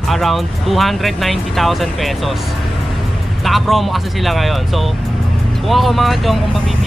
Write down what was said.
Around 290,000 pesos. Naka-promo kasi sila ngayon. So, kung ako mga chong, kung